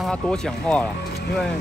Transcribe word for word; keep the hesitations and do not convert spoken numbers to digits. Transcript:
让他多讲话啦，因为。